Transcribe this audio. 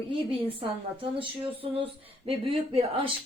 İyi bir insanla tanışıyorsunuz ve büyük bir aşk.